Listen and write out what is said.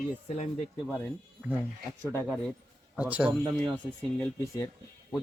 Saline দেখতে পারেন, 100 টাকা রেট। আবার কম দামিও আছে সিঙ্গেল পিসের।